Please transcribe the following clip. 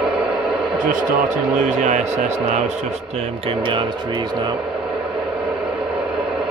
Just starting to lose the ISS now, it's just going behind the trees now.